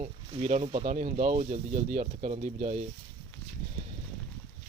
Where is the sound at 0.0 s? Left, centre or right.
Right.